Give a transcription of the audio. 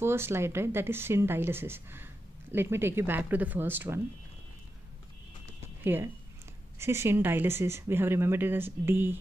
First slide, right, that is Syndialysis. Let me take you back to the first one. Here, see Syndialysis, we have remembered it as D.